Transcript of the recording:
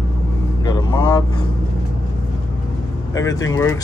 Got a mop. Everything works.